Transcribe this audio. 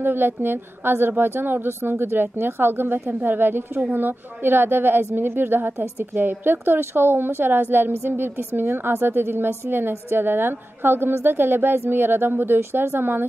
Dövlətinin, Azərbaycan ordusunun qüdrətini, xalqın vətənpərvərlik ruhunu, iradə və əzmini bir daha təsdiqləyib. Rektor işğal olunmuş ərazilərimizin bir qisminin azad edilməsi ilə nəticələnən, xalqımızda qələbə əzmi yaradan bu döyüşlər zamanı.